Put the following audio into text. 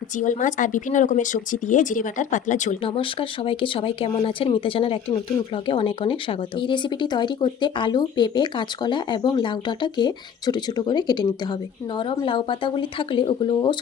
জিওল মাছ আর বিভিন্ন রকমের সবজি দিয়ে জিরে বাটার পাতলা ঝোল। নমস্কার সবাইকে, সবাই কেমন আছেন? মিতা জানার একটি নতুন ব্লগে অনেক অনেক স্বাগত। এই রেসিপিটি তৈরি করতে আলু, পেঁপে, কাঁচকলা এবং লাউ ডাঁটাকে ছোট ছোট করে কেটে নিতে হবে। নরম লাউ পাতাগুলি থাকলে ওগুলোও